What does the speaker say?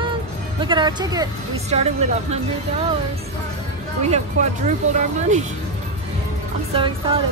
Look at our ticket. We started with $100. We have quadrupled our money. I'm so excited.